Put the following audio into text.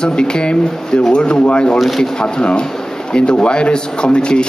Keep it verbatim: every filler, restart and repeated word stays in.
Became the worldwide Olympic partner in the wireless communication.